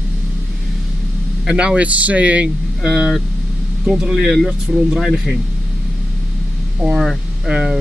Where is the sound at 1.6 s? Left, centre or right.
Right.